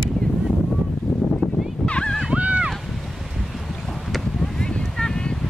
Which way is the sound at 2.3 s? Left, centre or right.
Right.